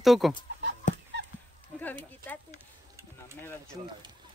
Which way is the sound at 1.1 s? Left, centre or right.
Right.